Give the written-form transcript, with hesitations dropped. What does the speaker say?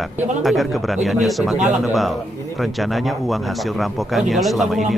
Agar keberaniannya semakin menebal, rencananya uang hasil rampokannya selama ini.